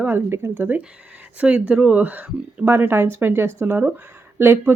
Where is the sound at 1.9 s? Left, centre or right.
Right.